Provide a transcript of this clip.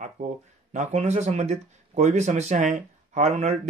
आपको नाखूनों से संबंधित कोई भी समस्या है, हार्मोनल।